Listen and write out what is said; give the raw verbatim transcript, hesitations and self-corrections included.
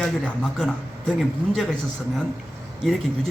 안 맞거나 등의 문제가 있었으면 이렇게 유지.